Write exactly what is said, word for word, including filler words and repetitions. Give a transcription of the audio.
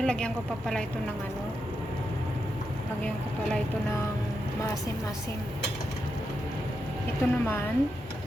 Lagyan ko pa pala ito ng ano. Lagyan ko pala ito ng maasim-asim. Ito naman.